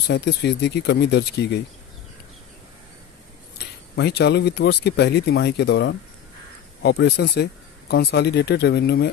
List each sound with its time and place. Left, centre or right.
0.1 s speech: left
3.5 s speech: left